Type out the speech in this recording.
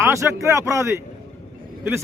ಶಾಸಕರೇ ಅಪರಾಧಿ. ಇಲ್ಲಿ.